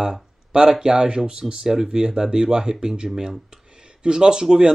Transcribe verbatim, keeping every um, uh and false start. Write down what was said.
para que haja o sincero e verdadeiro arrependimento. Que os nossos governantes